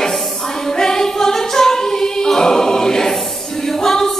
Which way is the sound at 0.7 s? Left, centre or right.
Centre.